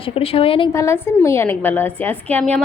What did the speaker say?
আশা করি সবাই অনেক ভালো আছেন, মুই অনেক ভালো আছি। আজকে আমি আমার